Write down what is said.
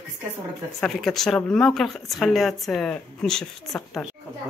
كسكاس وردات. صافي كتشرب الماء وكتخليها تنشف تسقطر.